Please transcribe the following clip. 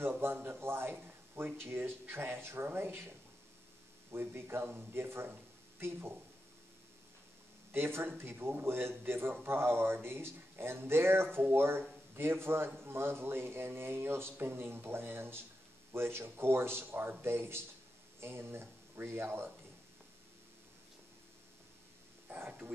Abundant life, which is transformation. We become different people. Different people with different priorities, and therefore different monthly and annual spending plans, which of course are based in reality. After